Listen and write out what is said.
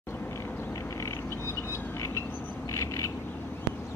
(no speech)